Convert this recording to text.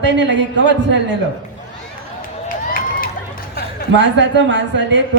नाही लगे कवा दुसऱ्याला नेलं. माणसाचं माणसाले.